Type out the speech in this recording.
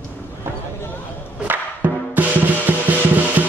(no speech)